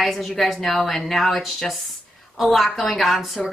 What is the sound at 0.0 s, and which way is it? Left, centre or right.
A woman's voice, centre.